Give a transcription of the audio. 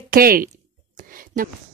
K.